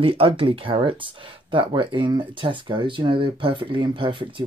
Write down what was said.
The ugly carrots that were in Tesco's, you know, the perfectly imperfecty